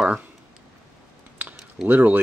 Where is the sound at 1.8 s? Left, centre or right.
Right.